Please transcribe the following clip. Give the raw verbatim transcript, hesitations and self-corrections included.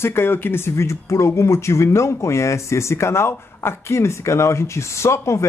Você caiu aqui nesse vídeo por algum motivo e não conhece esse canal, aqui nesse canal a gente só conversa.